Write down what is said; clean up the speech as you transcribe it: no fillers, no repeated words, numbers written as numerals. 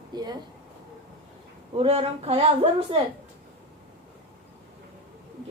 Diye. Vuruyorum. Kale, hazır mısın?